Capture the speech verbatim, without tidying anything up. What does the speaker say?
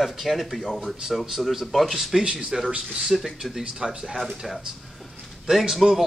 Have a canopy over it. So, so there's a bunch of species that are specific to these types of habitats. Things move